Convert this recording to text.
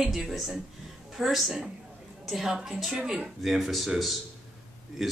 Do as a person to help contribute? The emphasis is.